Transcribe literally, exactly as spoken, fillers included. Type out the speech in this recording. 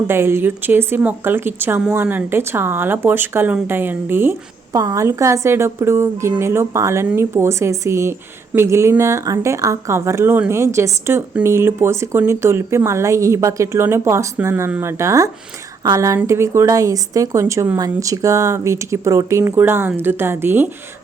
Dilute చేసి మొక్కలకి ఇచ్చాము అని అంటే చాలా పోషకాలు ఉంటాయండి. పాలు కాసేటప్పుడు గిన్నెలో పాలన్నీ పోసేసి మిగిలిన అంటే ఆ కవర్లోనే జస్ట్ నీళ్లు పోసి కొన్ని తొలిపి మళ్ళీ ఈ బకెట్లోనే పోస్తున్నాను అనమాట. అలాంటివి కూడా ఇస్తే కొంచెం మంచిగా వీటికి ప్రోటీన్ కూడా అందుతుంది.